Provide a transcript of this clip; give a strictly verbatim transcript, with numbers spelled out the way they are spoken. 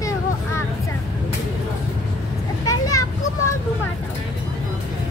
हो आप सब। पहले आपको मॉल घुमाता हूँ।